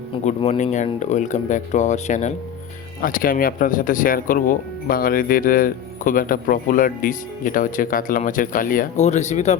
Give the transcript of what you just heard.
Good morning and welcome back to our channel. আজকে আমি আপনাদের সাথে শেয়ার করব বাঙালিদের খুব একটা পপুলার ডিশ, যেটা হচ্ছে কাতলা মাছের কালিয়া। ওর রেসিপি তো।